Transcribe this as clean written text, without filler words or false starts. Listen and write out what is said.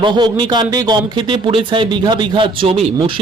ভয়াবহ অগ্নিকাণ্ডে গম খেতে পুড়ে ছাই বিঘা বিঘা জমি।